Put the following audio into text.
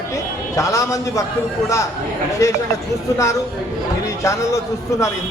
చాలామంది భక్తులు కూడా విశేషంగా చూస్తున్నారు. మీరు ఈ ఛానల్లో చూస్తున్నారు.